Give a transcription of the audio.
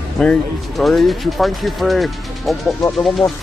Hey, YouTube, thank you for the one more.